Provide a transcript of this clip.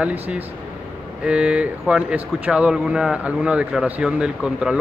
Análisis. Juan, he escuchado alguna declaración del Contralor.